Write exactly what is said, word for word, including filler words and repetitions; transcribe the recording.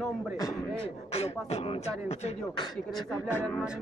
Nombre, eh, te lo paso a contar en serio. Si querés hablar, hermano.